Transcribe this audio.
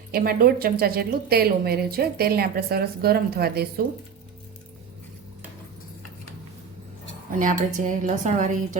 એમાં 1.5 ચમચા જેટલું તેલ ઉમેર્યું છે. તેલને આપણે સરસ ગરમ થવા દેશું અને આપણે જે લસણવાળી